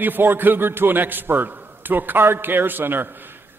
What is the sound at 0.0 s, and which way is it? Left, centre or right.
A man's voice, right.